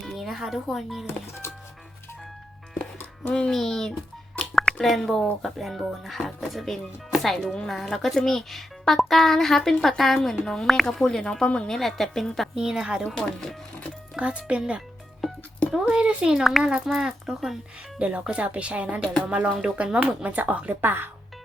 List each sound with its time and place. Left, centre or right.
0.0 s speech: centre
3.5 s a woman's voice: centre
11.8 s a woman's voice: centre
12.5 s speech: centre
13.1 s speech: centre
14.2 s speech: right
15.9 s speech: centre
16.4 s a woman's voice: centre
18.0 s speech: right